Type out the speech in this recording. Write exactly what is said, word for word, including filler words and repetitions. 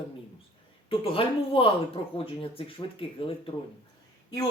Мінус. Тобто гальмували проходження цих швидких електронів. І